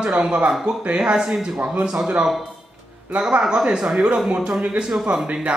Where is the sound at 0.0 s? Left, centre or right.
Centre.